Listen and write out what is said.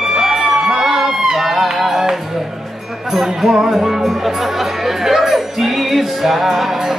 My fire, the one desire.